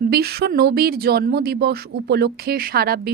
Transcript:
বিশ্ব নবীর জন্মদিবস উপলক্ষে সারা।